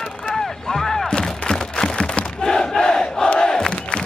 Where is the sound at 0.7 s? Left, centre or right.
Centre.